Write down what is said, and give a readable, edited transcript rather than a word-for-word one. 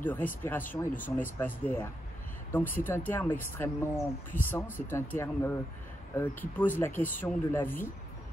De respiration et de son espace d'air. Donc c'est un terme extrêmement puissant, c'est un terme qui pose la question de la vie.